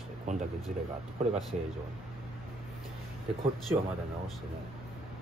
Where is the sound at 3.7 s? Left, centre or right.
Centre.